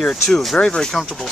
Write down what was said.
Here too, very, very comfortable.